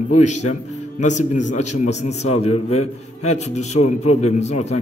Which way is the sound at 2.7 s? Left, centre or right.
Left.